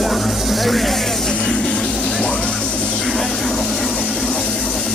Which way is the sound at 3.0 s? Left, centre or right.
Centre.